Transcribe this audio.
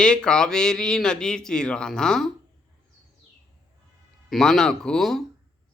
కావేరీ నదీ తీరాన మనకు.